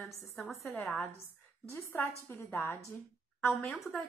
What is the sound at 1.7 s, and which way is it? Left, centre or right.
A woman's voice, left.